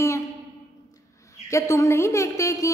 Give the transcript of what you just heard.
क्या तुम नहीं देखते कि?